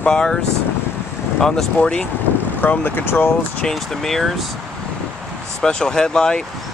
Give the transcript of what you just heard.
Bars on the Sportie, chrome the controls, change the mirrors, special headlight.